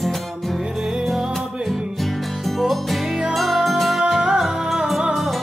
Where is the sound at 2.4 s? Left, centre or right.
Centre.